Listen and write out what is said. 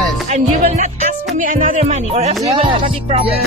And you will not ask for me another money or else we will have a big problem.